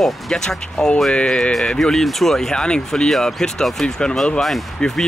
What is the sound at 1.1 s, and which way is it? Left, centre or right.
Speech, left.